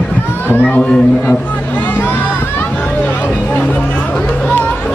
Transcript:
ของเราเองนะครับ